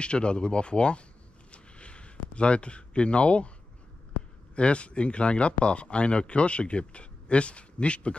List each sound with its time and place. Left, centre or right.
0.0 s speech: left
1.5 s a sound: left
4.6 s speech: left